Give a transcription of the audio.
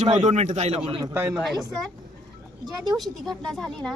2 मिनिटं ताईला बोलू. आणि सर, ज्या दिवशी ती घटना झाली ना.